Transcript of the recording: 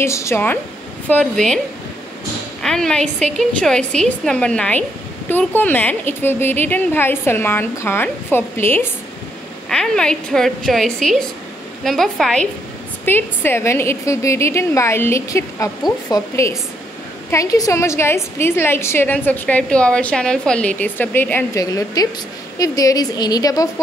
John for win. And my second choice is number 9, Turkoman. It will be ridden by Salman Khan for place. And my third choice is number 5, Speed 7. It will be ridden by Likhit Apu for place. Thank you so much guys. Please like, share and subscribe to our channel for latest update and regular tips. If there is any type of